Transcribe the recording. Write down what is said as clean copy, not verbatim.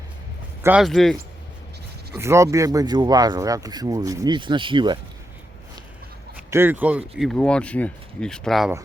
Każdy zrobi, jak będzie uważał, jak to się mówi, nic na siłę. Tylko i wyłącznie ich sprawa.